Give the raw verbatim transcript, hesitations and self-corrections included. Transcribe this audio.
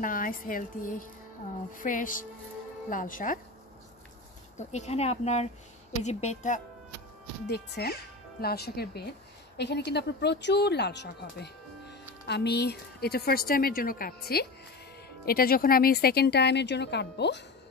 Nice healthy fresh লাল শাক। তো এখানে আপনার এই যে বেডটা দেখছেন, লাল শাকের বেড, এখানে কিন্তু আপনার প্রচুর লাল শাক হবে। আমি এটা ফার্স্ট টাইমের জন্য কাটছি, এটা যখন আমি সেকেন্ড টাইমের জন্য কাটবো।